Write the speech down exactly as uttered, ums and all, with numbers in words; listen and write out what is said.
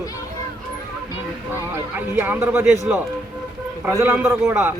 ఈ ఆంధ్రప్రదేశ్లో ప్రజలందరూ కూడా.